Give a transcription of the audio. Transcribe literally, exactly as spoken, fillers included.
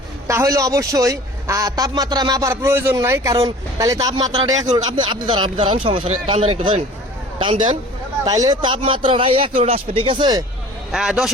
তাহলে অবশ্যই আহ, তাপমাত্রা মাপার প্রয়োজন নাই, কারণ তাহলে তাপমাত্রাটা এক আপনি আপনি দাঁড়ান, আপনি দাঁড়ান, সমস্যা নেই, টান দেন, একটু ধরেন, টান দেন, তাইলে তাপমাত্রাটা এক আসবে, ঠিক আছে? দশ।